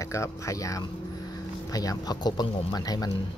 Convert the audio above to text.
ก็พยายามประคบประหงมมันให้มัน